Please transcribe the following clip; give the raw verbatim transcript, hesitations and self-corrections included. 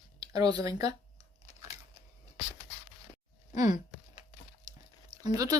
Розовенька. М. Тут.